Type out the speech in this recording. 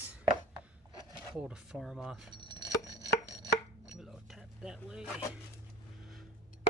Pull the form off. Give it a little tap that way.